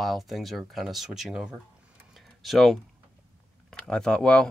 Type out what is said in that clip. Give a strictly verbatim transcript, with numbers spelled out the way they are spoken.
Things are kind of switching over. So I thought, well,